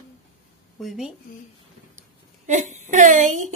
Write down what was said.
Baby? Hi.